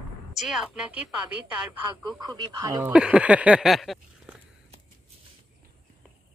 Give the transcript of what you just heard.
যে আপনাকে পাবে তার ভাগ্য খুবই ভালো।